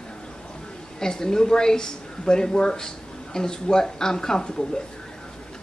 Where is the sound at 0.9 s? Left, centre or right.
Centre.